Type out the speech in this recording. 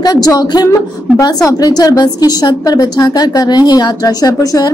का जोखिम, bus operator bus की छत पर बिठाकर कर रहे हैं यात्रा। श्योपुर शहर।